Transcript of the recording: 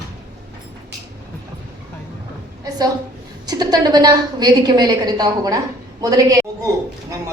S, ಚಿತ್ರತಂಡವನ್ನ ವೇದಿಕೆ ಮೇಲೆ ಕರೀತಾ ಹೋಗೋಣ. ಮೊದಲಿಗೆ ಮಗು ನಮ್ಮ.